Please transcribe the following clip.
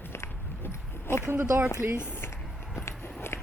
Open the door, please.